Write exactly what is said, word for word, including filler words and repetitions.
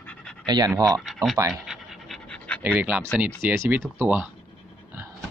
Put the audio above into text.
อย่าหยันพอต้องไป เด็กๆหลับสนิทเสียชีวิตทุกตัว